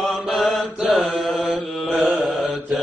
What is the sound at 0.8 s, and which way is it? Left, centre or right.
Mantra, centre.